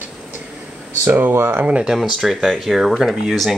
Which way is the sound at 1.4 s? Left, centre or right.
Right.